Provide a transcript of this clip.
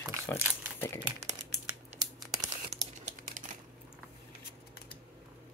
It's much thicker.